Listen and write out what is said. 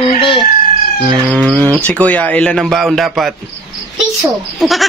Hindi. Si Kuya, ilan ang baon dapat? Piso.